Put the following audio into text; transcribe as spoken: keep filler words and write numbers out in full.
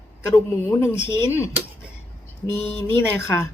กระดูกหมูหนึ่งชิ้น มีนี่เลยค่ะ